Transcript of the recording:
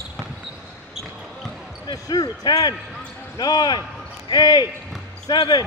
To shoot, 10, 9, 8, 7.